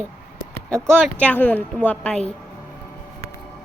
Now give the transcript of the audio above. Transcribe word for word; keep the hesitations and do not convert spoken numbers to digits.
แล้วก็จะโหนตัวไป